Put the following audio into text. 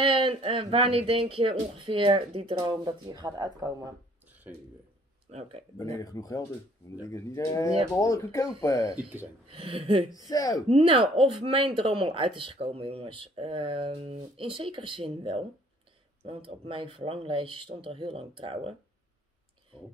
En wanneer denk je ongeveer die droom dat die gaat uitkomen? Geen idee. Oké. Wanneer er genoeg geld is. Want dat ding is niet behoorlijk goedkoop. Ietsje zijn. Zo. Nou, of mijn droom al uit is gekomen, jongens. In zekere zin wel. Want op mijn verlanglijstje stond al heel lang trouwen. Oh.